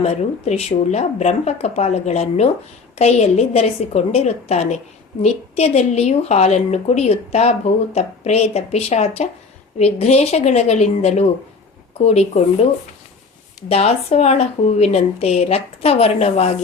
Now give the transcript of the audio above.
ಡಮರು, ತ್ರಿಶೂಲ, ಬ್ರಹ್ಮಕಪಾಲಗಳನ್ನು ಕೈಯಲ್ಲಿ ಧರಿಸಿಕೊಂಡಿರುತ್ತಾನೆ. ನಿತ್ಯದಲ್ಲಿಯೂ ಹಾಲನ್ನು ಕುಡಿಯುತ್ತಾ ಭೂತ ಪ್ರೇತ ಪಿಶಾಚ ವಿಘ್ನೇಶ ಗಣಗಳಿಂದಲೂ ಕೂಡಿಕೊಂಡು ದಾಸವಾಳ ಹೂವಿನಂತೆ ರಕ್ತವರ್ಣವಾಗಿ.